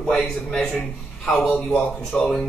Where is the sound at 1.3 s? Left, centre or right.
Centre.